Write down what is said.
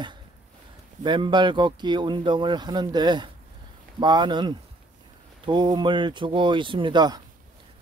맨발 걷기 운동을 하는데 많은 도움을 주고 있습니다.